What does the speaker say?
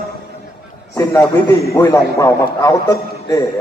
Xin quý vị vui lòng vào mặc áo tức để.